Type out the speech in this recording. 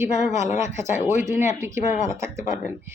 কীভাবে ভালো রাখা যায়, ওই দিনে আপনি কীভাবে ভালো থাকতে পারবেন।